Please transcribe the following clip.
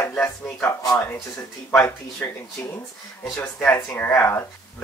Had less makeup on and just a white t-shirt and jeans, and she was dancing around.